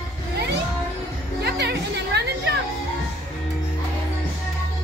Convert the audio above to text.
Ready? Get there and then run and jump.